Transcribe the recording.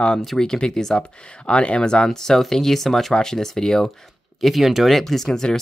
to where you can pick these up on Amazon. So thank you so much for watching this video. If you enjoyed it, please consider